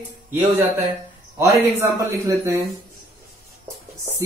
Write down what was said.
ये हो जाता है। और एक एग्जांपल लिख लेते हैं।